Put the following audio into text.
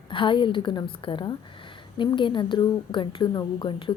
Hi, ಎಲ್ರಿಗೂ ನಮಸ್ಕಾರ. ನಿಮಗೇನಾದರೂ ಗಂಟ್ಲು ನೋವು, ಗಂಟ್ಲು